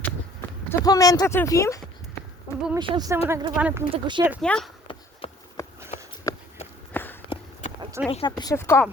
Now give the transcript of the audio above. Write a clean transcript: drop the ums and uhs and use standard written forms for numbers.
Kto pamięta ten film? On był miesiąc temu nagrywany 5 sierpnia. A to niech napisze w kom.